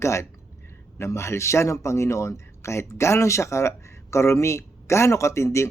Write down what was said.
God na mahal siya ng Panginoon kahit gaano siya karumi, gaano katindi.